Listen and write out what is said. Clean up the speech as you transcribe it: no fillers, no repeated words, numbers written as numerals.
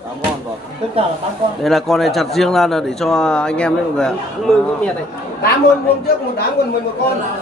8 con rồi. Tất cả là 8 con. Đây là con này chặt riêng ra là để cho anh em đấy mọi người ạ. Đám hôm trước một đám còn 11 con.